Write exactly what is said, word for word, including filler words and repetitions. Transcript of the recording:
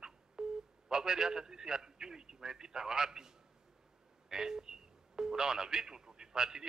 Kwa kweli hata sisi hatujui kimepita wapi eh. Unaona, vitu tuvifuatilie.